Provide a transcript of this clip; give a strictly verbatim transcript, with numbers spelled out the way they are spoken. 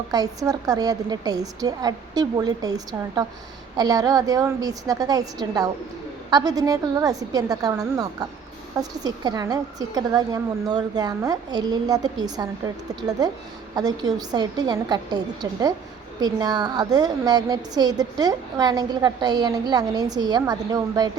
കഴിച്ചവർക്കറിയാം അതിന്റെ ടേസ്റ്റ്, അടിപൊളി ടേസ്റ്റാണ് കേട്ടോ. എല്ലാവരും അധികം ബീച്ചിൽ നിന്നൊക്കെ കഴിച്ചിട്ടുണ്ടാവും. അപ്പോൾ ഇതിനേക്കുള്ള റെസിപ്പി എന്തൊക്കെയാണെന്ന് നോക്കാം. ഫസ്റ്റ് ചിക്കനാണ്. ചിക്കൻ ഇതാ ഞാൻ മുന്നൂറ് ഗ്രാം എല്ലില്ലാത്ത പീസാണ് കേട്ടോ എടുത്തിട്ടുള്ളത്. അത് ക്യൂബ്സായിട്ട് ഞാൻ കട്ട് ചെയ്തിട്ടുണ്ട്. പിന്നെ അത് മാഗ്നേറ്റ് ചെയ്തിട്ട് വേണമെങ്കിൽ കട്ട് ചെയ്യുകയാണെങ്കിൽ അങ്ങനെയും ചെയ്യാം. അതിന്റെ മുമ്പായിട്ട്.